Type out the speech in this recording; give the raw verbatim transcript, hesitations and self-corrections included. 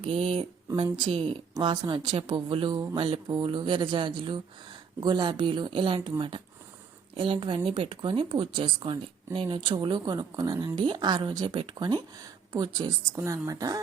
మంచి వాసన వచ్చే పువ్వులు, మల్లె పువ్వులు, విరజాజులు, గులాబీలు ఇలాంటివి అన్నమాట. ఇలాంటివన్నీ పెట్టుకొని పూజ చేసుకోండి. నేను చెవులు కొనుక్కున్నానండి, ఆ రోజే పెట్టుకొని పూజ చేసుకున్నాను అనమాట.